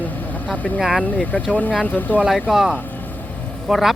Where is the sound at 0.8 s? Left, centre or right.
Centre.